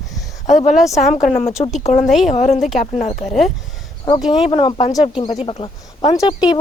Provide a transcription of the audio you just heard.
அதுபோல் சாம் கரன் நம்ம சுட்டி குழந்தை, அவர் வந்து கேப்டனாக இருக்கார். ஓகேங்க, இப்போ நம்ம பஞ்சாப் டீம் பற்றி பார்க்கலாம். பஞ்சாப் டீம்.